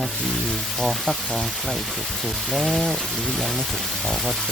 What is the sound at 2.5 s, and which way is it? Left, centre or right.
Speech, centre.